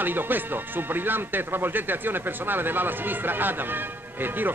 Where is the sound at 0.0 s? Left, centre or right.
Right.